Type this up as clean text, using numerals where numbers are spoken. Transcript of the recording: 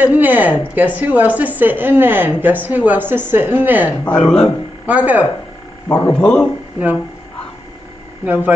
Sitting in. Guess who else is sitting in? Guess who else is sitting in? I don't know. Marco. Marco Polo? No. No.